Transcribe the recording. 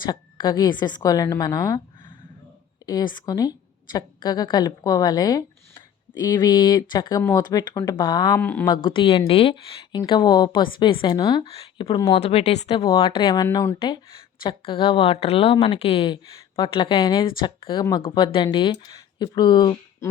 చక్కగా వేసేసుకోవాలండి మనం. వేసుకొని చక్కగా కలుపుకోవాలి. ఇవి చక్కగా మూత పెట్టుకుంటే బాగా మగ్గుతాయండి. ఇంకా పసుపు వేసాను. ఇప్పుడు మూత పెట్టేస్తే వాటర్ ఏమన్నా ఉంటే చక్కగా వాటర్లో మనకి పొట్లకాయ అనేది చక్కగా మగ్గిపోద్దండి. ఇప్పుడు.